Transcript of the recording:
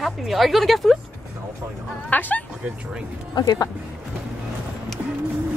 Happy Meal. Are you gonna get food? No, probably not. Actually? I'll get a drink. Okay, fine.